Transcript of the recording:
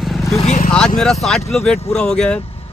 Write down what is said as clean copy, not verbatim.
क्योंकि आज मेरा 60 किलो वेट पूरा हो गया है।